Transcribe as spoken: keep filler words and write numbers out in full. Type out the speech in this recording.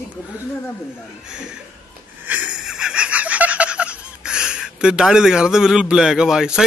पूछना था। तेरी दाढ़ी दिखा रहा था, बिल्कुल ब्लैक है भाई, सही।